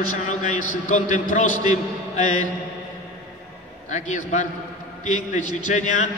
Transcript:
Boczna noga jest kątem prostym. Tak jest, bardzo piękne ćwiczenia.